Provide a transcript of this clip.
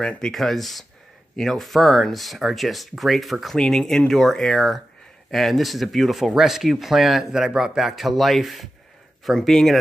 Because, you know, ferns are just great for cleaning indoor air. And this is a beautiful rescue plant that I brought back to life from being in a